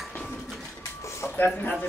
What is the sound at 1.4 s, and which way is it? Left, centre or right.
Speech, left.